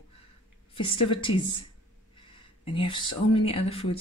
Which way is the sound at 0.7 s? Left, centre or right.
Centre.